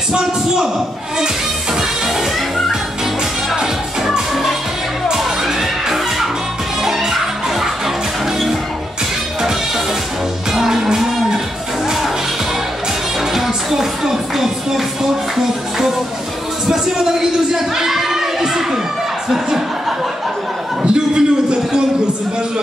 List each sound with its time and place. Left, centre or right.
1.8 s music: centre
10.5 s music: centre
13.2 s music: centre
16.6 s a man's voice: centre
20.8 s a sound: right